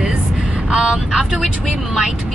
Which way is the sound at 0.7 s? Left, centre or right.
Centre.